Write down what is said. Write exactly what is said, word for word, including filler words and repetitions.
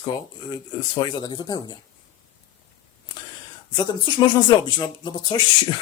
Swoje zadanie wypełnia. Zatem cóż można zrobić? No, no bo coś